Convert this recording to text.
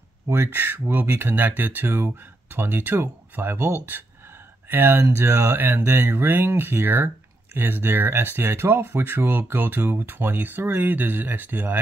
which will be connected to 22, 5 volt. And then ring here is their SDI12, which will go to 23. This is SDI.